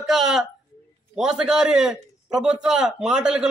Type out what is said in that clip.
మోసగారి ప్రభుత్వ మాటలకు.